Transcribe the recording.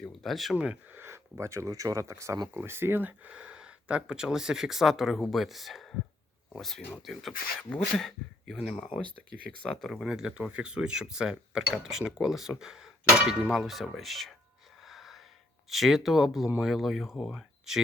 Далі ми побачили вчора так само, коли сіяли, так почалися фіксатори губитися. Ось він один тут має бути, його нема. Ось такі фіксатори, вони для того фіксують, щоб це перекаточне колесо не піднімалося вище. Чи то обломило його, чи